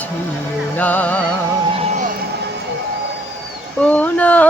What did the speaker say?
না। ও না।